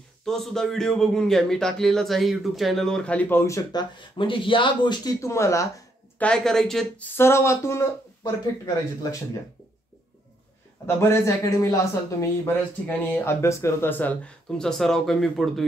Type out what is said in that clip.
तो सुद्धा व्हिडिओ बघून घ्या, मी टाकलेलाच आहे यूट्यूब चॅनलवर, खाली पाहू शकता. म्हणजे ह्या गोष्टी तुम्हाला काय करायचे, सरावातून परफेक्ट करायचे, लक्षात घ्या. आता बऱ्याच अकॅडमीला असाल तुम्ही, बऱ्याच ठिकाणी अभ्यास करत असाल, तुमचा सराव कमी पडतोय.